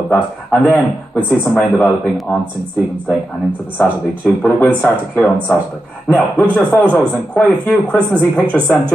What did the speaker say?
That. And then we'll see some rain developing on St. Stephen's Day and into the Saturday too, but it will start to clear on Saturday. Now, look at your photos, and quite a few Christmassy pictures sent to